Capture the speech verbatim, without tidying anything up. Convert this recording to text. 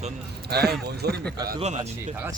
전 에이, 뭔 소리입니까? 아, 그건 아닌데. 다 같이, 다 같이.